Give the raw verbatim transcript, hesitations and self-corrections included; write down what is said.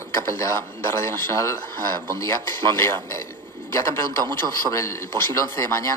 Capel de, de Radio Nacional, eh, bon dia. Bon dia. Eh, ya te han preguntado mucho sobre el posible once de mañana.